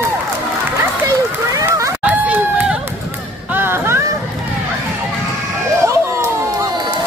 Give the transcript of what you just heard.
I see you, girl. I see you, Will. Uh-huh. Ooh.